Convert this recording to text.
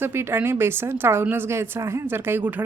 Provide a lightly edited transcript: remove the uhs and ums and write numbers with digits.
पीठ आणि बेसन चाळूनच घ्यायचं आहे. जर काही गुठळ.